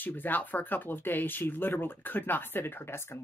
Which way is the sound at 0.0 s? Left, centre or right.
Left.